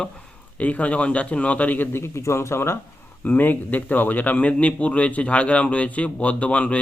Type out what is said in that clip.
এইখানে যখন যাচ্ছে 9 তারিখের দিকে কিছু অংশ আমরা মেঘ দেখতে পাবো, যেটা মেদিনীপুর রয়েছে, ঝাড়গ্রাম রয়েছে, বর্ধমান রয়েছে।